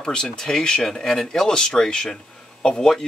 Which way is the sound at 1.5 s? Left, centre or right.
Left.